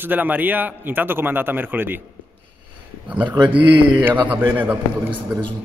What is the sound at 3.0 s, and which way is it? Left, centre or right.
Speech, centre.